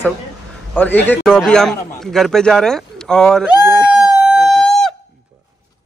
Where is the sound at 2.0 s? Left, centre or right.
Centre.